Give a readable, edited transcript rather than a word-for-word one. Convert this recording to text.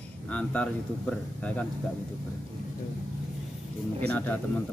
Antar YouTuber, saya kan juga YouTuber. Jadi mungkin ada teman-teman.